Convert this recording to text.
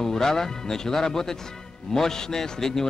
Урала начала работать мощная среднеуральская.